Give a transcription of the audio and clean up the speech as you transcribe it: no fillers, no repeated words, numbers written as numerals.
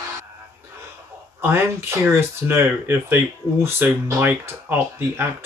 I am curious to know if they also mic'd up the actor.